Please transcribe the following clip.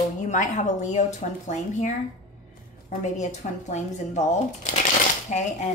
You might have a Leo twin flame here, or maybe a twin flames involved, okay?